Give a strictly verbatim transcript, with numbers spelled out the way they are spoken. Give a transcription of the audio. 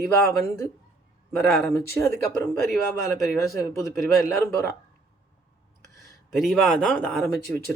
இவா வந்து வர ஆரம்பித்து, அதுக்கப்புறம் பெரியவா, பால பெரியவா, புது பெரியவா எல்லாரும் போகிறா. பெரியவா தான் அதை ஆரம்பித்து வச்சிருக்கா.